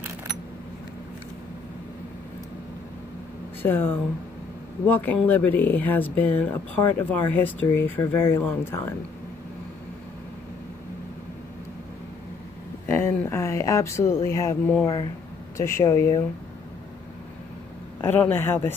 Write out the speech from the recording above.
So, Walking Liberty has been a part of our history for a very long time. And I absolutely have more to show you. I don't know how this